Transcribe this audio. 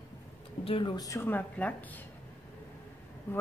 De l'eau sur ma plaque.